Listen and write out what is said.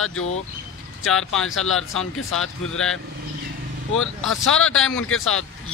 जो 4-5 साल अरसा उनके साथ गुजरा है और सारा टाइम उनके साथ।